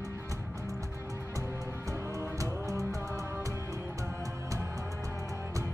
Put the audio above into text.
Oh, come, Emmanuel.